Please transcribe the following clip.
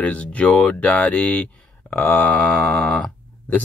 Is Joe Daddy. This